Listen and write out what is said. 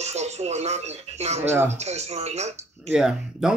4 4 nothing. Now Yeah. Tasting like nothing. Yeah. Don't.